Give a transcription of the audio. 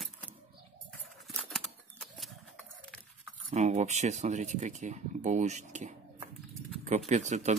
Ну, вообще, смотрите, какие булыжники. Капец, это.